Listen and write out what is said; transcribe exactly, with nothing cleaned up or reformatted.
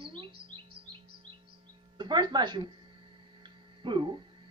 The first mushroom, Boo.